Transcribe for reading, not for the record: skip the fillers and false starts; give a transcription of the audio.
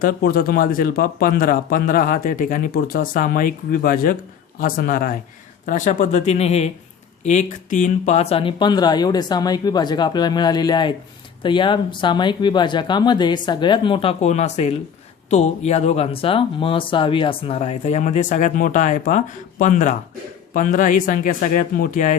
तर पुढचा तुम्हाला दिसेल पहा 15. 15 हा त्या ठिकाणी पुढचा सामायिक विभाजक असणार आहे. तर अशा पद्धतीने हे 1, 3, 5 आणि 15 एवढे सामायिक विभाजक आपल्याला मिळालेले आहेत. तर या सामायिक विभाजकामध्ये सगळ्यात मोठा कोण असेल तो या दोघांचा मसावी असणार आहे. तर यामध्ये सगळ्यात मोठा आहे पहा 15. 15 ही संख्या सगळ्यात मोठी आहे.